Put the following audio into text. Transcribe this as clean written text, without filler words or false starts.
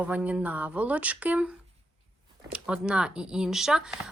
Наволочки, одна і інша.